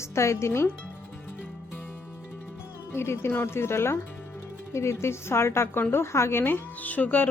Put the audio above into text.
ಇದ್ದೀನಿ. ಈ ರೀತಿ ನೋಡ್ತಿದ್ರಲ್ಲ, ಈ ರೀತಿ ಸಾಲ್ಟ್ ಹಾಕ್ಕೊಂಡು ಹಾಗೆಯೇ ಶುಗರು.